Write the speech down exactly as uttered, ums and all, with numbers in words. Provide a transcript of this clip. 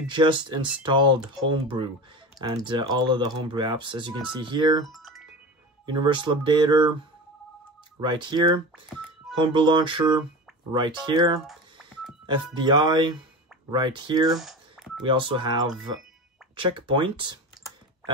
Just installed Homebrew and uh, all of the Homebrew apps, as you can see here. Universal Updater right here, Homebrew Launcher right here, F B I right here. We also have Checkpoint.